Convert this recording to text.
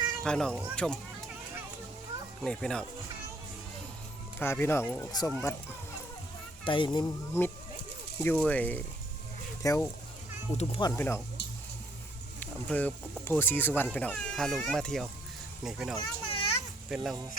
พาน้องชม นี่พี่น้อง พาพี่น้องส้มวัด ไตรนิมิตร อยู่ไอ้ แถว อุทุมพรพี่น้อง อำเภอโพธิ์ศรีสุวรรณพี่น้องพาลูกมาเที่ยว นี่พี่น้อง เป็นรัง